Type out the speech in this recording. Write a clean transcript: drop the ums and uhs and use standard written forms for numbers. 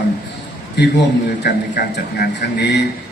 ที่ร่วมมือกันในการจัดงานครั้งนี้